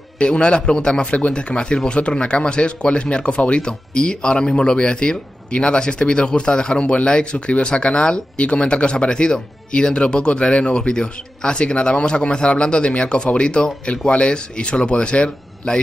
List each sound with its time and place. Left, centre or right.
0.2 s speech: left